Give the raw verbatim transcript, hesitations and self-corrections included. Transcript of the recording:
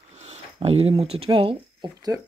Maar jullie moeten het wel op de